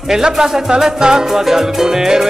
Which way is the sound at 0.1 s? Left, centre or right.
Centre.